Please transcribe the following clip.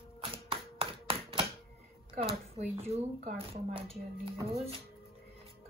Card for you, card for my dear Leos.